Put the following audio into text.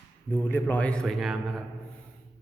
ดูเรียบร้อยสวยงามนะครับ